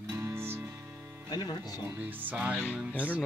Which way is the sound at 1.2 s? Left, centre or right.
Left.